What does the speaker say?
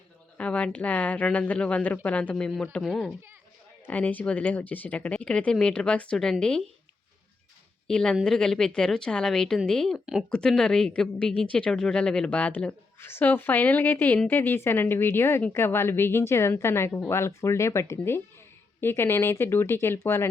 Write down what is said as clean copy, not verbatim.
వాటిలో 200 100 రూపాయలు అంత మేము ముట్టము అనేసి వదిలేసి వచ్చేసాడు అక్కడే. ఇక్కడైతే మీటర్ బాక్స్ చూడండి, వీళ్ళందరూ కలిపి ఎత్తారు. చాలా వెయిట్ ఉంది, ముక్కుతున్నారు. ఇక బిగించేటప్పుడు చూడాలి వీళ్ళ బాధలు. సో ఫైనల్గా అయితే ఎంతే తీసానండి వీడియో. ఇంకా వాళ్ళు బిగించేదంతా నాకు వాళ్ళకి ఫుల్ డే పట్టింది. ఇక నేనైతే డ్యూటీకి వెళ్ళిపోవాలండి.